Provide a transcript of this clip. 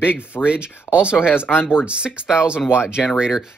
Big fridge. Also has onboard 6,000 watt generator.